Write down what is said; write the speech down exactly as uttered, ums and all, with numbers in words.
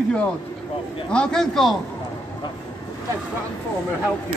Idiot. Aha, okienko! Form will help you.